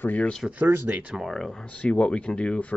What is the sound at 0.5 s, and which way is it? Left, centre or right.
Speech, right.